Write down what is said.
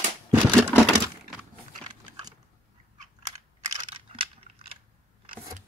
(no speech)